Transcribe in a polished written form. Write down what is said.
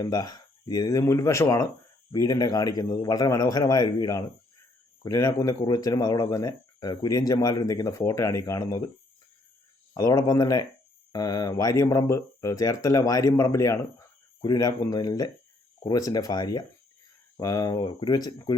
ഇത് മുൻവശമാണ് വീടിന്റെ കാണിക്കുന്നത്. വളരെ മനോഹരമായ ഒരു വീടാണ്. കുര്യനാക്കുന്നേൽ കുറുവച്ചനും അതോടൊപ്പം തന്നെ കുര്യൻ ജമാലും നിൽക്കുന്ന ഫോട്ടോയാണ് ഈ കാണുന്നത്. അതോടൊപ്പം തന്നെ വാര്യംപറമ്പ്, ചേർത്തല വാര്യംപറമ്പിലെയാണ് കുരുവിനാക്കുന്നതിന്റെ കുറുവച്ചന്റെ ഭാര്യ.